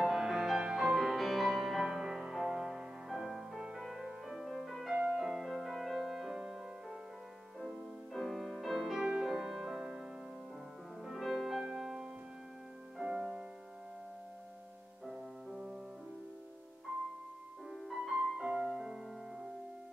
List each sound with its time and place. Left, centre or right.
0.0 s music: centre
7.6 s music: centre
9.0 s music: centre
11.6 s music: centre
15.0 s music: centre
16.9 s music: right
17.6 s music: centre
18.4 s music: centre
18.7 s music: centre